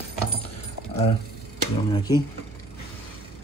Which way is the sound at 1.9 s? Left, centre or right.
Centre.